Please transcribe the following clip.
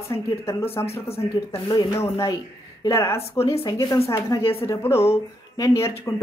సంకీర్తనలు, సంస్కృత సంకీర్తనలు ఎన్నో ఉన్నాయి. ఇలా రాసుకొని సంగీతం సాధన చేసేటప్పుడు నేను నేర్చుకుంటూ.